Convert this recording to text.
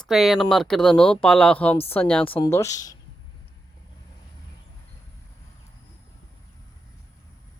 Subscribe ചെയ്യാനും മറക്കരുതെന്നു. Pala Holmes, ഞാൻ സന്തോഷ്.